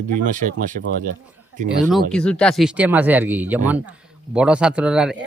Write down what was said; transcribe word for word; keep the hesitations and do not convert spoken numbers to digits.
দুই মাসে এক মাসে পাওয়া যায়, তিন মাসে পাওয়া যায়। এখনো কিছুটা সিস্টেম আছে আর কি, যেমন বড় ছাত্ররা।